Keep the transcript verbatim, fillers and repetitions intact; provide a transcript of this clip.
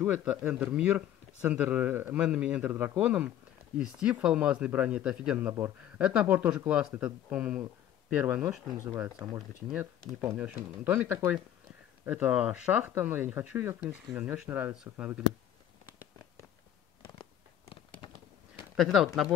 Это Эндермир с Эндерменами и Эндердраконом. И Стив в алмазной броне. Это офигенный набор. Этот набор тоже классный. Это, по-моему, первая ночь, что называется. А может быть и нет. Не помню. В общем, домик такой. Это шахта, но я не хочу ее, в принципе. Мне не очень нравится, как она выглядит. Кстати, да, вот набор.